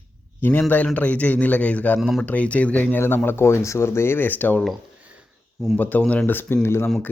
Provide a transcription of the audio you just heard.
ഇനി എന്തായാലും ട്രൈ ചെയ്യുന്നില്ല ഗൈസ്, കാരണം നമ്മൾ ട്രൈ ചെയ്ത് കഴിഞ്ഞാൽ നമ്മളെ കോയിൻസ് വെറുതെ വേസ്റ്റ് ആവുള്ളൂ. മുമ്പത്തെ ഒന്ന് രണ്ട് സ്പിന്നിൽ നമുക്ക്.